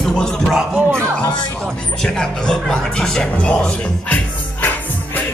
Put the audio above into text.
There was a problem, yeah, I'll solve it. Check out the hook while my DJ revolves it.